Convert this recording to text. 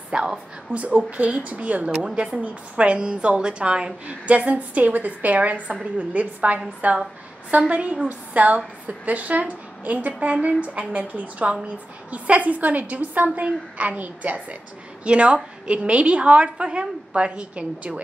Self, who's okay to be alone, doesn't need friends all the time, doesn't stay with his parents, somebody who lives by himself, somebody who's self-sufficient, independent, and mentally strong means he says he's going to do something and he does it. You know, it may be hard for him, but he can do it.